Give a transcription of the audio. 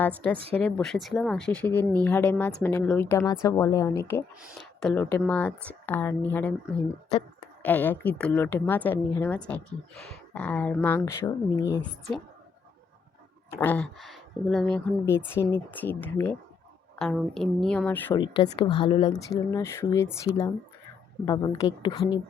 কাজটা সেরে বসেছিলাম। আশিসে যে নিহারে মাছ, মানে লইটা মাছও বলে অনেকে, তো লোটে মাছ আর নিহারে একই তো, লোটে মাছ আর নিহারে মাছ একই। আর মাংস নিয়ে এসছে। এগুলো আমি এখন বেছে নিচ্ছি ধুয়ে, কারণ এমনি আমার শরীরটা আজকে ভালো লাগছিল না, শুয়েছিলাম। বাবানকে একটুখানি।